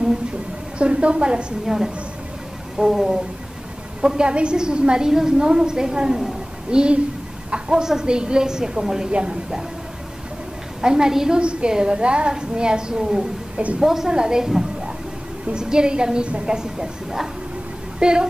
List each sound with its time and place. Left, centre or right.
0.7 s a woman's voice: right
2.8 s a woman's voice: centre
6.7 s a woman's voice: right
10.8 s a woman's voice: centre